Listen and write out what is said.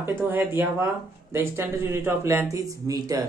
पे तो है दिया हुआ the standard unit of length is metre.